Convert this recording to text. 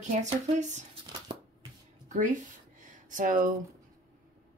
Cancer, please. Grief. So